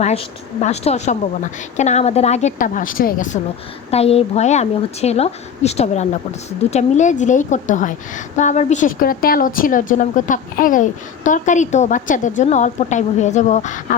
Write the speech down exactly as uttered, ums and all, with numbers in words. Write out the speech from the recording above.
Vast vast হওয়ার সম্ভাবনা, কেন আমাদের আগেরটা ভাস্ট হয়ে গেছিলো, তাই এই ভয়ে আমি হচ্ছে হলো স্টোভে রান্না করতেছি। দুইটা মিলে জিলেই করতে হয়। তো আবার বিশেষ করে তেলও ছিল, এর জন্য আমি কোথাও তরকারি তো বাচ্চাদের জন্য অল্প টাইম হয়ে যাব।